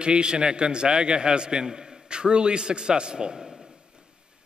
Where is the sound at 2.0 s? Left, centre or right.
Right.